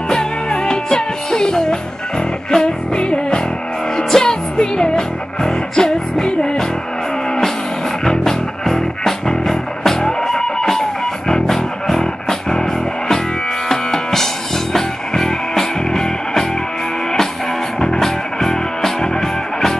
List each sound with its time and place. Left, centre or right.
0.1 s music: centre
8.0 s music: centre
13.7 s music: centre
17.7 s music: centre